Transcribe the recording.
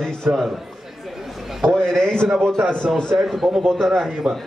Insano. Coerência na votação, certo? Vamos votar na rima.